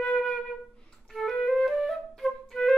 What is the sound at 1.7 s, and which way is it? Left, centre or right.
Flute, centre.